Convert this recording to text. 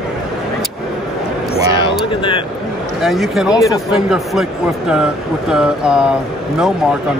Wow. So look at that. And you can also finger flick with the no mark on.